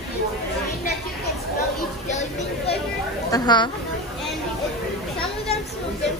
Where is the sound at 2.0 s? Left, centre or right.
Centre.